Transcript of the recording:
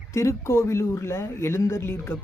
திருக்கோவிலூர்ல எழுந்தருளி.